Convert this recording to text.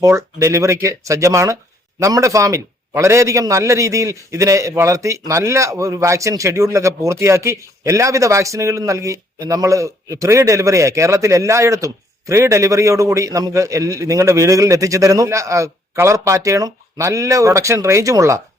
ഇപ്പോൾ ഡെലിവറിക്ക് സജ്ജമാണ്. നമ്മുടെ ഫാമിൽ വളരെയധികം നല്ല രീതിയിൽ ഇതിനെ വളർത്തി നല്ല ഒരു വാക്സിൻ ഷെഡ്യൂളിലൊക്കെ പൂർത്തിയാക്കി എല്ലാവിധ വാക്സിനുകളും നൽകി നമ്മൾ ഫ്രീ ഡെലിവറിയായി കേരളത്തിൽ എല്ലായിടത്തും ഫ്രീ ഡെലിവറിയോടുകൂടി നമുക്ക് നിങ്ങളുടെ വീടുകളിൽ എത്തിച്ചു തരുന്നു. കളർ പാറ്റേണും നല്ല പ്രൊഡക്ഷൻ റേഞ്ചുമുള്ള.